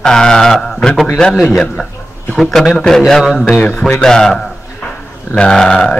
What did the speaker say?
A recopilar leyendas. Y justamente allá donde fue la